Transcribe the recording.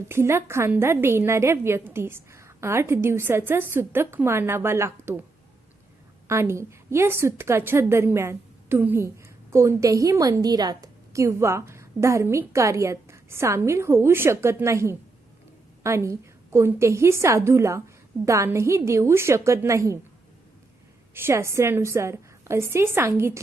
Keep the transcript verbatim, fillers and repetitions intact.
तिला खांदा देणाऱ्या व्यक्तीस आठ दिवसाचा सुतक मानावा लागतो आणि या सुतकाच्या दरम्यान तुम्ही कोणत्याही मंदिरात किंवा धार्मिक कार्यात सामील होऊ शकत नाही आणि कोणत्याही साधूला दानही देऊ शकत नाही. शास्त्रानुसार असे सांगितले.